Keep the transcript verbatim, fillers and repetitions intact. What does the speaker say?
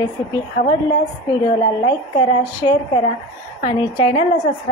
Recipe आवडल्यास व्हिडिओला like करा, शेअर करा आणि चॅनलला सबस्क्राईब.